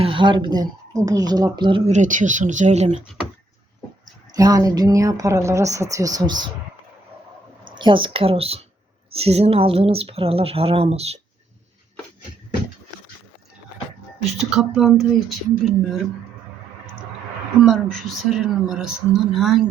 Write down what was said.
Harbiden bu buzdolapları üretiyorsunuz öyle mi? Yani dünya paralara satıyorsunuz. Yazıklar olsun. Sizin aldığınız paralar haram olsun. Üstü kaplandığı için bilmiyorum. Umarım şu seri numarasından hangi